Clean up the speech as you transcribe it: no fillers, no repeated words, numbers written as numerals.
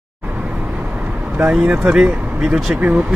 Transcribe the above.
Ben yine tabi video çekmeyi unutmuşum.